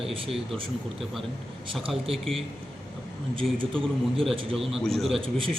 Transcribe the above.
এসে দর্শন করতে পারেন। সকাল থেকে যে যতগুলো মন্দির আছে, জগন্নাথ মন্দির আছে, বিশেষ।